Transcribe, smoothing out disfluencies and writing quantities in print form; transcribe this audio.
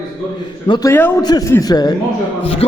No to ja uczestniczę. Może pan.